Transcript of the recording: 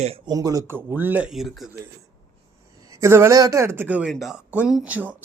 உங்களுக்கு உள்ள இருக்குது. இதை விளையாட்டா எடுத்துக்க வேண்டாம், கொஞ்சம்.